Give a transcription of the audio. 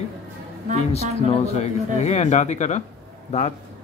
পিঞ্চড nose হয়ে গেছে। দেখি দাঁতই কাটা দাঁত।